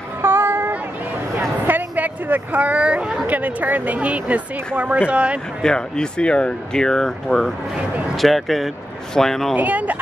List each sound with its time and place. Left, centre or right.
0.2 s a sound: right; by 3.2 s centre
3.3 s speech: right
5.6 s speech: centre
9.6 s speech: right